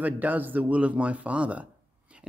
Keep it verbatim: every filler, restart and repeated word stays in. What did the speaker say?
does the will of my Father.